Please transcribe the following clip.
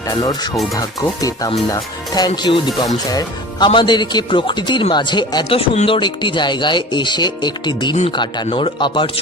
কাটানোর সৌভাগ্য পেতাম না। Thank you Dipam sir, আমাদেরকে প্রকৃতির মাঝে এত সুন্দর একটি জায়গায় এসে একটি দিন কাটানোর।